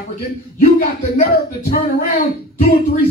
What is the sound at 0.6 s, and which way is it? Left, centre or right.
A man's voice, left.